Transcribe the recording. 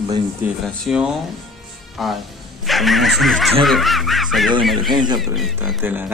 Ventilación. Ay, como no se salió de emergencia, pero ahí está telaraña.